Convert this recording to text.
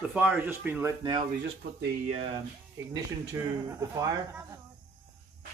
The fire has just been lit now. They just put the ignition to the fire.